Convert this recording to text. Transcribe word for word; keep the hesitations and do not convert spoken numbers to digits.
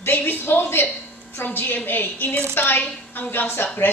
They withhold it from G M A. Inintay hanggang sa